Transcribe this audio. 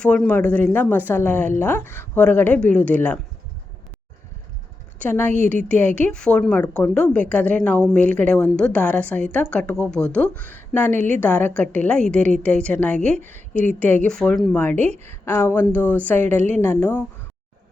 Fold ಮಾಡೋದ್ರಿಂದ ಮಸಾಲ ಎಲ್ಲ ಹೊರಗಡೆ ಬೀಳೋದಿಲ್ಲ. ಚೆನ್ನಾಗಿ ಈ ರೀತಿಯಾಗಿ ಫೋಲ್ಡ್ ಮಾಡಿಕೊಂಡು ಬೇಕಾದರೆ ನಾವು ಮೇಲ್ಗಡೆ ಒಂದು ದಾರ ಸಹಿತ ಕಟ್ಕೋಬೋದು. ನಾನಿಲ್ಲಿ ದಾರ ಕಟ್ಟಿಲ್ಲ. ಇದೇ ರೀತಿಯಾಗಿ ಚೆನ್ನಾಗಿ ಈ ರೀತಿಯಾಗಿ ಫೋಲ್ಡ್ ಮಾಡಿ ಒಂದು ಸೈಡಲ್ಲಿ ನಾನು.